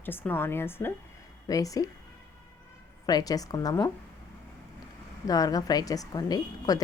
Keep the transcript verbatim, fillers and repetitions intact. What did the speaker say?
చేసుకున్న ఆనియన్స్ని వేసి ఫ్రై చేసుకుందాము. దోరగా ఫ్రై చేసుకోండి. కొద్ది.